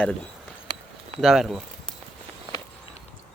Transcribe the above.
இருக்கும். இந்த பாருங்க.